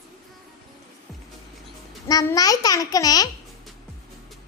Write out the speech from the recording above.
നന്നായി തണുക്കണേ.